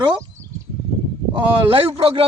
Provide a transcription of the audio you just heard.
Live programme.